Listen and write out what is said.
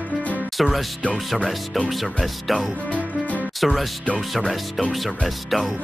Seresto, Seresto, Seresto. Seresto, Seresto, Seresto.